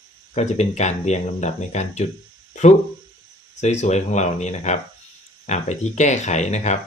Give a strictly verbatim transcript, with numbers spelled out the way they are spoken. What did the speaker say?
ก็จะเป็นการเรียงลำดับในการจุดพลุ สวยๆของเรานี้นะครับ ไปที่แก้ไขนะครับ